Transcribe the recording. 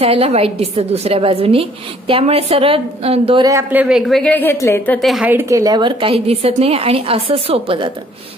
दिसायला वाईट दिसतं दुसऱ्या बाजूनी, त्यामुळे सरळ दोरे आपले वेगवेगळे घेतले तर ते हाईड केल्यावर काही दिसत नाही आणि असं सोपं जातं.